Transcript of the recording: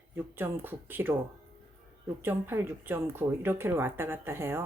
6.9kg, 6.8, 6.9 이렇게를 왔다 갔다 해요.